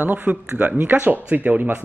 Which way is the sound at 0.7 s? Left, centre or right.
Right.